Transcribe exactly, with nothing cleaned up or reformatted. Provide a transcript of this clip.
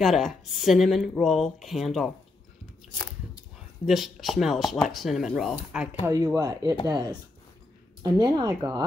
Got a cinnamon roll candle. This smells like cinnamon roll. I tell you what, it does. And then I got